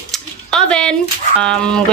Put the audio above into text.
Oven. I'm